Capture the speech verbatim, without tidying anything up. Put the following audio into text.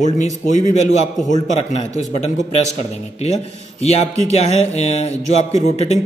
Hold means कोई भी value आपको होल्ड पर रखना है तो इस बटन को प्रेस कर देंगे। क्लियर। ये आपकी क्या है, जो आपकी रोटेटिंग।